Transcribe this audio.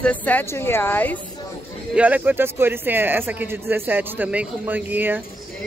R$ 17. E olha quantas cores tem essa aqui de 17 também, com manguinha.